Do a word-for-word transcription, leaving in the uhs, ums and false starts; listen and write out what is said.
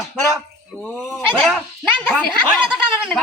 বেরো। এই যে, নামতাছি, হাতে তো টানাটানি।